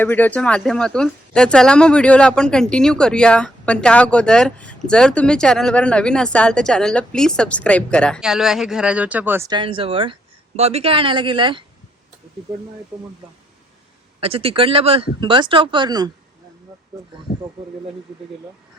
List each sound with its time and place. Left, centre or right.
0.0 s speech: centre
14.2 s speech: right